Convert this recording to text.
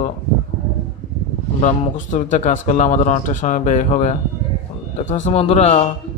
আমরা মুখস্থ বিদ্যা কাজ করলে আমাদের অনেকটা সময় ব্যয় হবে। দেখতে পাচ্ছেন বন্ধুরা,